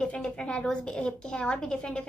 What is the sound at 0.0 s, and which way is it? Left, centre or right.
A woman's voice, centre.